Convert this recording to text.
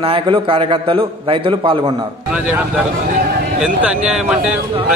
నాయకులు, కార్యకర్తలు, రైతులు పాల్గొన్నారు. చేయడం జరుగుతుంది. ఎంత అన్యాయం అంటే.